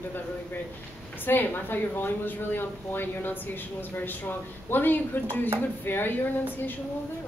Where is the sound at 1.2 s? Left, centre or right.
Left.